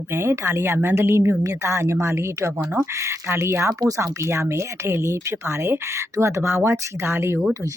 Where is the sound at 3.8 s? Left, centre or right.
Right.